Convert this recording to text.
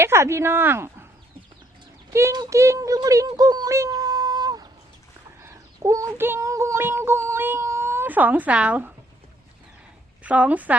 ค่ะพี่น้อง กิ้งกิ้งกุ้งลิงกุ้งลิง กุ้งกิ้งกุ้งลิงกุ้งลิงสองสาว สองส